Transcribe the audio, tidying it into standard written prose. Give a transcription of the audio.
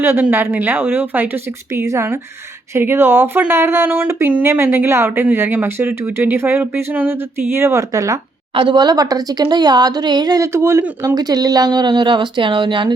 അതുണ്ടായിരുന്നില്ല. ഒരു 5 to 6 പീസാണ്. ശരിക്കും ഇത് ഓഫ് ഉണ്ടായിരുന്നതുകൊണ്ട് പിന്നെയും എന്തെങ്കിലും ആവട്ടെ എന്ന് വിചാരിക്കാം. പക്ഷേ ഒരു 225 റുപ്പീസിനൊന്നും ഇത് തീരെ പുറത്തല്ല. അതുപോലെ ബട്ടർ ചിക്കന്റെ യാതൊരു ഏഴയലത്ത് പോലും നമുക്ക് ചെല്ലില്ല എന്ന് പറയുന്ന ഒരു അവസ്ഥയാണ്. ഞാൻ.